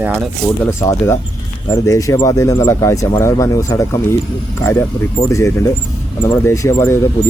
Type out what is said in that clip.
ആണ് കൂടുതൽ സാധ്യത. അതായത് ദേശീയപാതയിൽ നിന്നുള്ള കാഴ്ച മനോരമ ന്യൂസ് അടക്കം ഈ കാര്യം റിപ്പോർട്ട് ചെയ്തിട്ടുണ്ട്. നമ്മുടെ ദേശീയപാതയുടെ പുതിയ